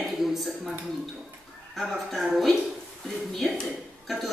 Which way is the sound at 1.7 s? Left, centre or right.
Centre.